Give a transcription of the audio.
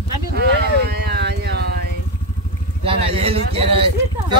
Ay, ay, ay. La Nayeli quiere.